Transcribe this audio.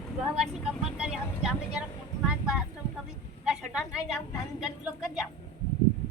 गृहवासी कंपन करी हम जामे जरा कुटुंबात बाहर कभी काय सटा नाही जाऊ, आम्ही गरीब लोक जाऊ.